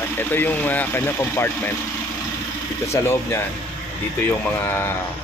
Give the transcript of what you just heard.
Ito yung kanyang compartment. Dito sa loob niya, dito yung mga